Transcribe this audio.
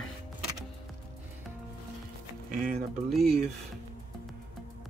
And I believe